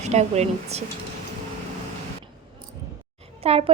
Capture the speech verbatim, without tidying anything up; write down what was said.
টাকা করে নিচ্ছে। তারপর।